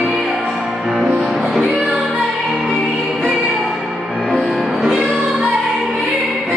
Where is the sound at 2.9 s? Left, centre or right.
Centre.